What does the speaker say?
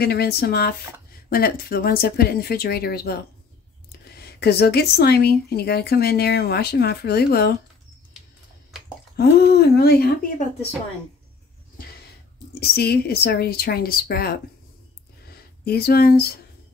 Going to rinse them off for the ones I put it in the refrigerator as well, because they'll get slimy and you got to come in there and wash them off really well. Oh, I'm really happy about this one. See, it's already trying to sprout. These ones.